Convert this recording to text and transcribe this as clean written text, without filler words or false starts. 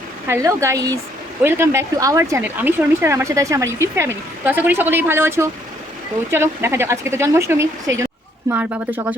Hello guys, welcome back to our channel. আমি শর্মিষ্ঠা আর আমার সাথে আছে আমার ইউটিউব ফ্যামিলি। তো আশা করি সকলেই ভালো আছো। তো চলো দেখা যাক, আজকে তো জন্মাষ্টমী, সেই জন্য মা আর বাবা তো সকাল।